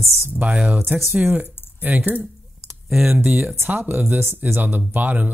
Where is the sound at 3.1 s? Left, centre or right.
Right.